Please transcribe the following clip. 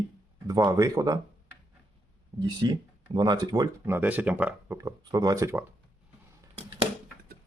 Два виходи DC 12 вольт на 10 А, тобто 120 Вт.